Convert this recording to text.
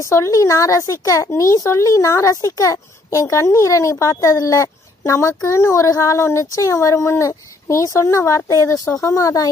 சொல்லி நான் ரசிக்க, நீ சொல்லி நான் ரசிக்க, என் கண்ணீரை நீ பார்த்ததில்ல. நமக்குன்னு ஒரு காலம் நிச்சயம் வரும்னு நீ சொன்ன வார்த்தை எது சுகமாதான்.